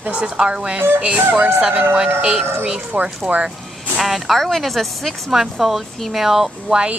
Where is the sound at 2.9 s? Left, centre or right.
Right.